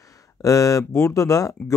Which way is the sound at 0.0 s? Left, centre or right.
Left.